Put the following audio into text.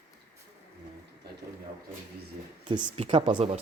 No, tutaj to miał ktoś wizję. Ty z pick-upa zobacz.